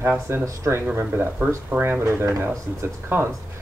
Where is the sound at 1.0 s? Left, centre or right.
Right.